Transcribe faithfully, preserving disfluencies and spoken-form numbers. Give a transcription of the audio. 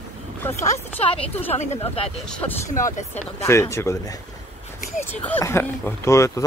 Kod slastičar i tu želim da me odvedeš. Hoćeš li me odvesti jednog dana? Sljedeće godine. Sljedeće godine? Pa to je to.